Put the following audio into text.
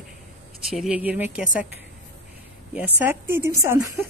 İçeriye girmek yasak. Yasak dedim sana.